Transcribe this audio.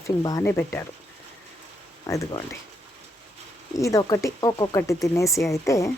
బాగానే పెట్టారు. అదిగోండి, ఇదొకటి ఒక్కొక్కటి తినేసి అయితే.